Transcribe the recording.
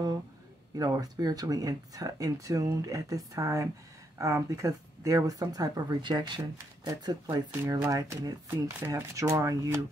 you know, or spiritually in tuned at this time, because there was some type of rejection that took place in your life, and it seems to have drawn you.